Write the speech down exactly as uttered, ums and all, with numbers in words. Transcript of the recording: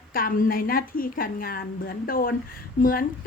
กรรมในหน้าที่การงานเหมือนโดนเหมือน